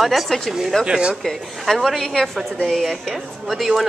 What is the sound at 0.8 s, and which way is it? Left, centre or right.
Speech, centre.